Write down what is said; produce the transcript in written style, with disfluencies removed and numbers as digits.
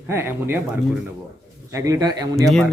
হ্যাঁ, অ্যামোনিয়া বার করে নেব। 1 লিটার অ্যামোনিয়া বার।